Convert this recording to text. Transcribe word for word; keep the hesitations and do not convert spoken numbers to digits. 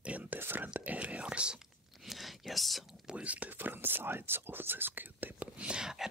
In different areas. Yes, with different sides of this Q-tip. And